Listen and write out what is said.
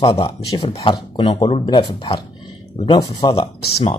الفضاء، ماشي في البحر. كنا نقولوا البناء في البحر، البناء في الفضاء، في السماء.